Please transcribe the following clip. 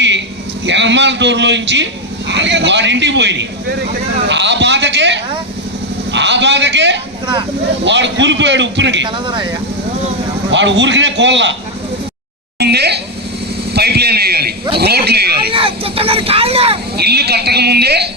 యనమాల డోర్లో నుంచి వాడింటికి పోయినాయి. ఆ బాధకే వాడు కూలిపోయాడు ఉప్పునికి. వాడు ఊరికినే కోళ్ళ ముందే పైప్ లైన్ వేయాలి, రోడ్లు వేయాలి. ఇల్లు కట్టక ముందే.